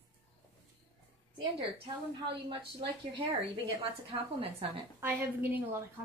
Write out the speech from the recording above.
Xander, tell them how much you like your hair. You've been getting lots of compliments on it. I have been getting a lot of compliments.